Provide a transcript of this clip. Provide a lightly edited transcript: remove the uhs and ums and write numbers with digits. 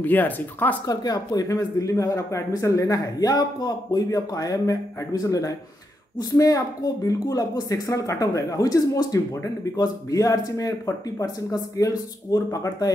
VARC। खास करके आपको FMS Delhi में अगर आपको एडमिशन लेना है या आपको कोई भी आपको IIM में एडमिशन लेना है, उसमें आपको बिल्कुल आपको sectional cut off रहेगा, which is most important because VARC में 40% का स्केल स्कोर पकड़ता है।